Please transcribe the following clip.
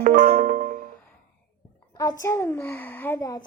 Açalım. Hadi.